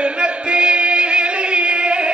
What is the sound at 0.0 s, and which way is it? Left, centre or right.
Music, right.